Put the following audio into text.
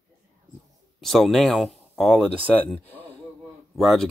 So now, all of a sudden, Roger